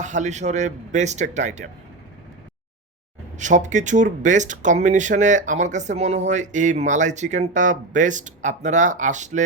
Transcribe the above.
হালিশহরে best একটা item. সব কিছুর বেস্ট কম্বিনেশনে আমার কাছে মনে হয় এই মালাই চিকেনটা বেস্ট। আপনারা আসলে।